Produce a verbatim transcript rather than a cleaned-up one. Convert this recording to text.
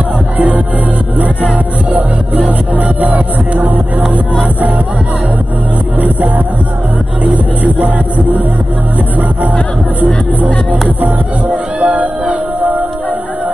Hit and run, no ties. You gon' kill my vibe, stand on my money, don't know my size. Pick sides, and you better choose wisely. That's my eye, one, two, three, four, four, five.